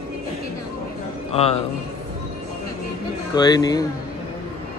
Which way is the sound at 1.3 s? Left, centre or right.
Left.